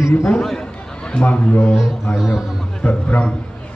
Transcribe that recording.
Pun mangyo ayem tentrem.